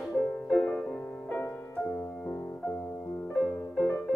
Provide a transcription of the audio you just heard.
(no speech)